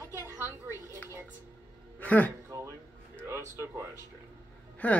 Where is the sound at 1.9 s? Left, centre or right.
Centre.